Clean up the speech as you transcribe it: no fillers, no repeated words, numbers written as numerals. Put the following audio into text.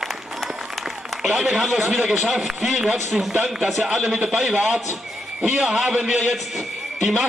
Damit haben wir es wieder geschafft. Vielen herzlichen Dank, dass ihr alle mit dabei wart. Hier haben wir jetzt die Macht.